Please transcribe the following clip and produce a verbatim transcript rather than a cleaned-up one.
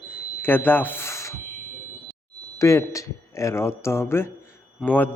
কেদাফ। পেট এর অর্থ হবে।